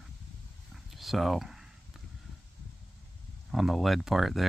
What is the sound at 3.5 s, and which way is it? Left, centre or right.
Speech, centre.